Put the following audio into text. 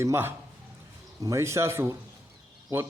માં મહિષાસુર.